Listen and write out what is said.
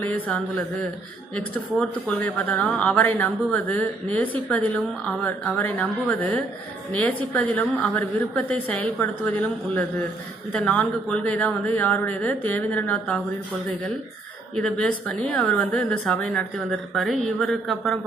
சார்ந்துள்ளது. Next fourth கொள்கை பார்த்தோன்னா, அவரை நம்புவது நேசிப்பதிலும் அவரை நம்புவது நேசிப்பதிலும் அவர் விருப்பத்தை செயல்படுத்துவதிலும் உள்ளது. இந்த நான்கு கொள்கை தான் வந்து யாருடையது? தேவேந்திரநாத் தாகூரின் கொள்கைகள். இதை பேஸ் பண்ணி அவர் வந்து இந்த சபையை நடத்தி வந்துட்டு இருப்பார். இவருக்கு அப்புறம்.